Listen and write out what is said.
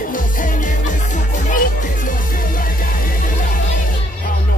Hanging with supermodels. Feel like I hit the lotto.